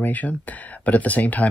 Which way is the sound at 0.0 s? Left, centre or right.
Left.